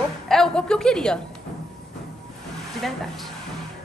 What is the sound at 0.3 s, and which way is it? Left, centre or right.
Speech, centre.